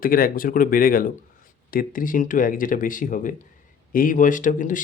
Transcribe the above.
প্রত্যেকের এক বছর করে বেড়ে গেল, 33 ইন্টু 1 যেটা বেশি হবে, এই বয়সটাও কিন্তু।